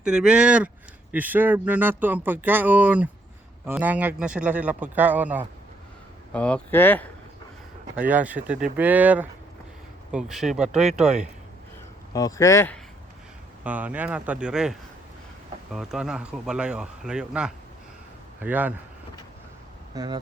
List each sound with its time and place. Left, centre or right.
0.0 s speech: centre
6.3 s speech: centre
7.9 s speech: centre
12.1 s speech: centre
13.7 s speech: centre
19.9 s speech: centre